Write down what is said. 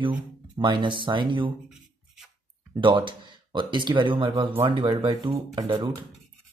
U minus sine u dot, और इसकी value हमारे पास 1 divide by 2 under root।